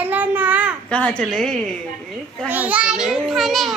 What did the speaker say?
चलो ना। कहाँ चले, कहाँ चले?